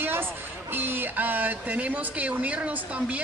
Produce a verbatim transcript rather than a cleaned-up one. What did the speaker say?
Y uh, tenemos que unirnos también.